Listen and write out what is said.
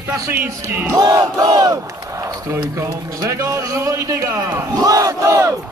Ptaszyński. Motor! Z trójką Grzegorz Wojdyga. Motor!